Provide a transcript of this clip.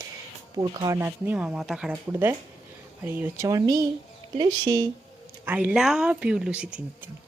পোড় খাওয়া নাতনি আমার মাথা খারাপ করে দেয়। আর এই হচ্ছে আমার মেয়ে Lucy. I love you Lucy Tintin.